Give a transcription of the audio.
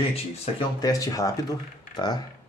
Gente, isso aqui é um teste rápido, tá?